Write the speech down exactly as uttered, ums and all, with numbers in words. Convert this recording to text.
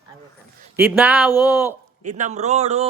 ಇದ್ ನಾವು, ಇದ್ ನಮ್ ರೋಡು.